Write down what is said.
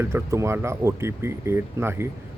तर तुम्हाला OTP येत नाही.